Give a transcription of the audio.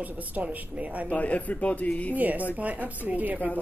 Of astonished me. I mean, by everybody? Yes, by absolutely everybody.